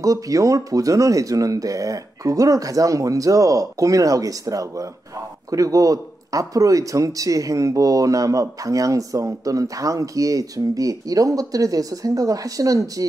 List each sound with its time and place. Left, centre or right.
0.0 s speech: right